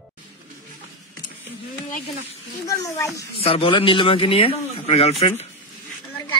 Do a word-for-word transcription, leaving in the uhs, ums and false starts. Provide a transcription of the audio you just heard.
কি বলবো ভাই? স্যার বলেন নীলিমাকে নিয়ে, আপনার গার্লফ্রেন্ড। আমার।